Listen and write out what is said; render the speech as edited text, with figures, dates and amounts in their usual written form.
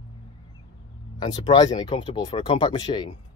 And surprisingly comfortable for a compact machine.